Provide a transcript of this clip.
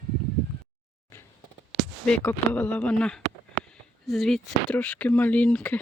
Викопала вона звідси трошки малинки.